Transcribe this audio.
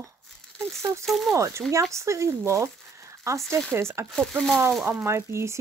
Thanks so, so much. We absolutely love our stickers. I put them all on my beauty